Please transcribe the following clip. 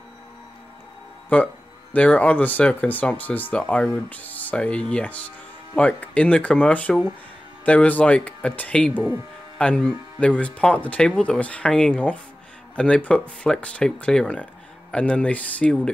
But there are other circumstances that I would say yes. Like in the commercial, there was like a table, and there was part of the table that was hanging off, and they put Flex Tape Clear on it, and then they sealed it.